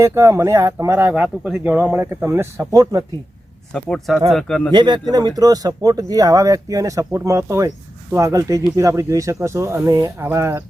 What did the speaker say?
એક મને આ તમારા વાત ઉપરથી જાણવા મળે કે તમને સપોર્ટ નથી. સપોર્ટ, સાથ સહકાર નથી. જે વ્યક્તિને મિત્રો સપોર્ટ, જે આવા વ્યક્તિઓને સપોર્ટ મળતો હોય તો આગળ સ્ટેજ ઉપર આપણે જોઈ શકો છો અને આવા.